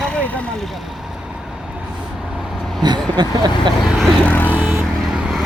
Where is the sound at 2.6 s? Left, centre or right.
Centre.